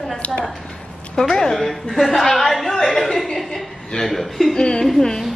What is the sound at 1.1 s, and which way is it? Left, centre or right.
A woman's voice, centre.